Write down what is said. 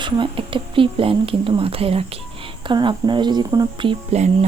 সময় একটা pre plan কিন্তু মাথায় রাখি, কারণ আপনারা যদি কোনো প্রি প্ল্যান না।